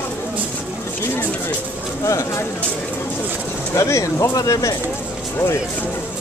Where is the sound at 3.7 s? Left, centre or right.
Left.